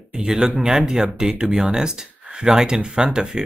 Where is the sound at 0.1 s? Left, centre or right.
Centre.